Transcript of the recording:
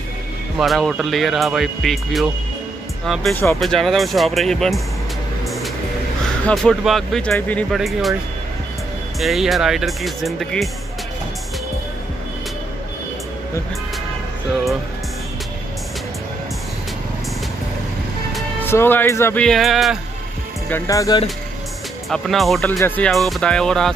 हमारा होटल ये रहा भाई, पीक व्यू। वहाँ पे शॉप पे जाना था, वो शॉप रही बंद। अब फुटपाथ भी चाय पीनी पड़ेगी भाई, यही है राइडर की ज़िंदगी। सो गाइस अभी है घंटाघर, अपना होटल जैसे आपको बताया वो रहा।